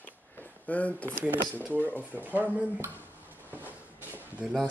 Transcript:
And to finish the tour of the apartment, the last